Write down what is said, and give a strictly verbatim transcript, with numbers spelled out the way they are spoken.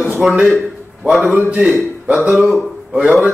తెలుసుకోండి. వాటి గురించి పెద్దలు ఎవరైతే.